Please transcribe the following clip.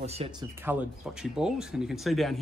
Sets of coloured bocce balls, and you can see down